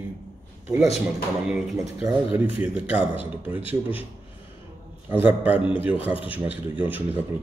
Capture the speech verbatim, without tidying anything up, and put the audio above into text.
Πολλά σημαντικά μάλλον ερωτηματικά, γρίφοι ενδεκάδας να το πω έτσι, όπως αν θα πάμε με δύο χαφ το Σιμάνσκι και τον Γιόνσον ή θα